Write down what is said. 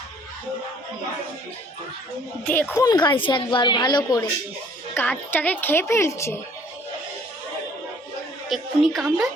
দেখুন গাইস একবার ভালো করে, কাঠটাকে খেয়ে ফেলছে, এক্ষুনি কামড়া।